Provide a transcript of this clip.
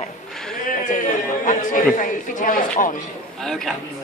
Ready? 1, 2, 3, video is on. Okay.